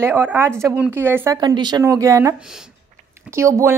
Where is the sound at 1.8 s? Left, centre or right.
Right.